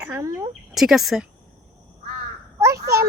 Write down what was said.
ঠিক আছে।